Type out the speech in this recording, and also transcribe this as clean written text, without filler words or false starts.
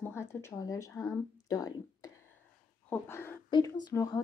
ما حتی چالش هم داریم. خب، به جز لغات.